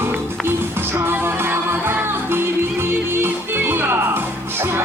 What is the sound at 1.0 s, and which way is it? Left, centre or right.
Music, right.